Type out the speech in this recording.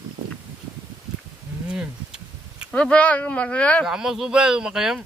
சூப்பராக இருக்கு மக்களே. செம்ம சூப்பராக இருக்கு மக்களே.